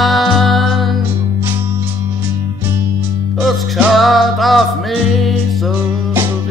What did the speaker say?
Hast geschaut auf mich so.